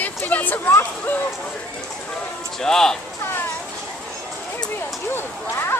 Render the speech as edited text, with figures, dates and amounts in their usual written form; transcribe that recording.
That's a rock move. Good job. Ariel, you look loud.